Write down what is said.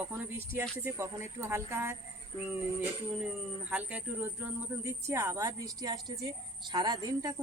কখনো বৃষ্টি আসতেছে, কখনো একটু হালকা একটু রোদ রোদ মতন দিচ্ছে, আবার বৃষ্টি আসতেছে, সারা দিনটা।